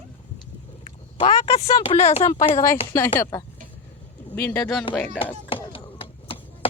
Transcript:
पाकच संपलं, संपायचं राहील नाही आता. बिंड दोन बाई.